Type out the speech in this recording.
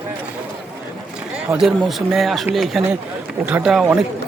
হজের মৌসুমে আসলে এখানে ওঠাটা অনেক।